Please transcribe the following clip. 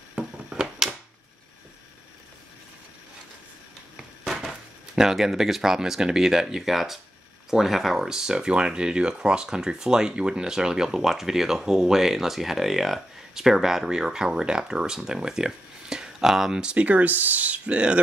Now again, the biggest problem is going to be that you've got 4.5 hours, so if you wanted to do a cross-country flight, you wouldn't necessarily be able to watch video the whole way unless you had a spare battery or a power adapter or something with you. Speakers, they're